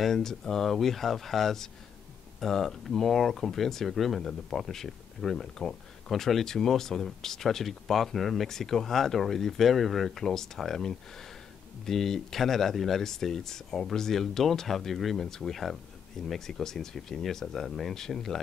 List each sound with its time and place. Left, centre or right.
0.0 s speech: centre